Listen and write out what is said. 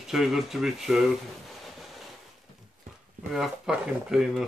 Too good to be true. We have packing peanuts.